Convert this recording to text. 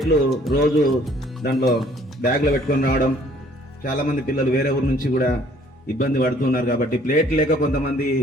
రోజు దాంట్లో బ్యాగ్లో పెట్టుకొని రావడం, చాలామంది పిల్లలు వేరే ఊరు నుంచి కూడా ఇబ్బంది పడుతున్నారు. కాబట్టి ప్లేట్ లేక కొంతమంది.